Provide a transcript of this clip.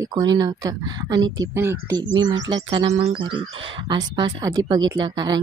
कोणी नव्हतं आणि ती पण एकटी. मी म्हटलं चला मग घरी. आसपास आधी बघितलं कारण.